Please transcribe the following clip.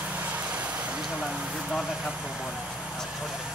ตอนนี้กำลังยึดน็อตนะครับตัวบนครับ